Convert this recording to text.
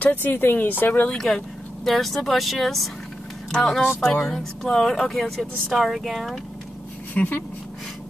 Tootsie thingies, they're really good. There's the bushes. I don't know if I can explode. Okay, let's get the star again.